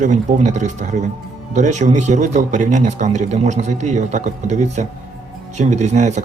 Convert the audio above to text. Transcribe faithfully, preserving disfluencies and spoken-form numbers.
Гривень, повне триста гривень. До речі, у них є розділ порівняння сканерів, де можна зайти і отак от подивитися, чим відрізняється.